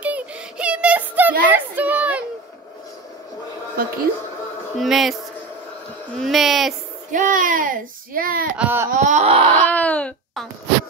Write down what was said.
He missed the first one. Fuck you. Miss. Miss. Yes, yes.